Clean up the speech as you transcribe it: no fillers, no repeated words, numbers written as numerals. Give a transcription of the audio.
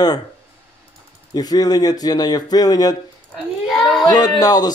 You're feeling it, Vienna, you're feeling it. Yeah. Good, now the